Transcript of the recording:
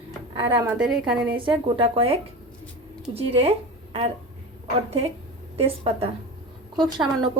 আর আমাদের এখানে নিয়েছে গোটা কয়েক জিরে আর অর্ধেক তেজপাতা। খুব সামান্য।